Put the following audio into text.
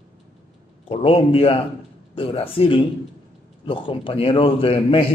Colombia, de Brasil, los compañeros de México.